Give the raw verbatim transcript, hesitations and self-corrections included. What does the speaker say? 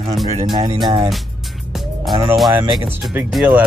hundred ninety-nine. I don't know why I'm making such a big deal out